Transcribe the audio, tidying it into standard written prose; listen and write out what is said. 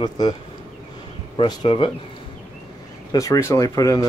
With the rest of it. Just recently put in